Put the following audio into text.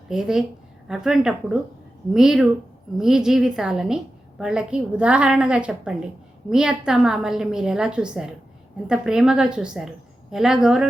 లేదే. అటువంటప్పుడు మీరు మీ జీవితాలని వాళ్ళకి ఉదాహరణగా చెప్పండి. మీ అత్తమామల్ని మీరు ఎలా చూశారు, ఎంత ప్రేమగా చూశారు, ఎలా గౌరవ.